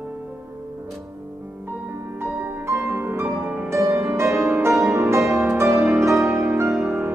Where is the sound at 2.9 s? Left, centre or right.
Right.